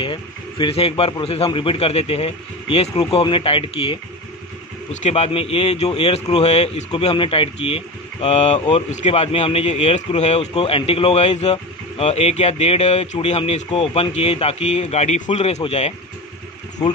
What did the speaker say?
फिर से एक बार प्रोसेस हम रिपीट कर देते हैं। ये स्क्रू को हमने टाइट किए, उसके बाद में ये जो एयर स्क्रू है इसको भी हमने टाइट किए और उसके बाद में हमने जो एयर स्क्रू है उसको एंटी क्लॉकवाइज 1 या 1.5 चूड़ी हमने इसको ओपन किए ताकि गाड़ी फुल रेस हो जाए। फुल।